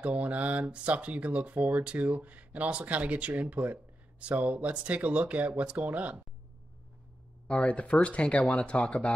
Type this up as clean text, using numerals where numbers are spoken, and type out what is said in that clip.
Going on, stuff that you can look forward to, and also kind of get your input. So let's take a look at what's going on. All right, the first tank I want to talk about.